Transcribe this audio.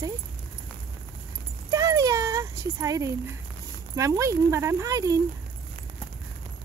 See? Dahlia! She's hiding. I'm waiting, but I'm hiding.